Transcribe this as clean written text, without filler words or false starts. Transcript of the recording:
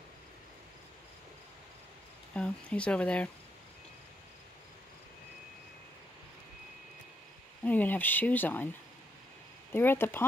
Oh, he's over there. I don't even have shoes on. They were at the pond.